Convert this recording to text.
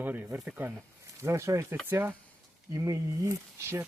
Гори, вертикально. Залишається ця, і ми її ще.